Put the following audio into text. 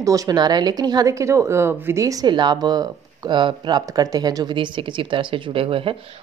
दोष बना रहे हैं। लेकिन यहाँ देखिए जो विदेश से लाभ प्राप्त करते हैं, जो विदेश से किसी तरह से जुड़े हुए हैं,